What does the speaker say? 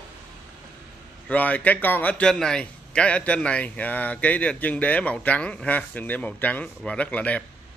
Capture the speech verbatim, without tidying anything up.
Rồi cái con ở trên này, cái ở trên này à, cái chân đế màu trắng ha, chân đế màu trắng và rất là đẹp.